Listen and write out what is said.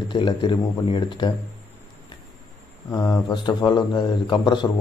எடுத்து எல்லாத்தையும் ரிமூவ் பண்ணி எடுத்துட்டேன். First of all வந்து இது கம்ப்ரஸர்.